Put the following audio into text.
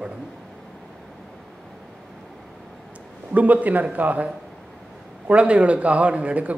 குடும்பத்தினருக்காக, குழந்தைகளுக்காக நீங்கள் எடுக்க.